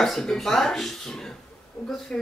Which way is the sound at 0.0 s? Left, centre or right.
Centre.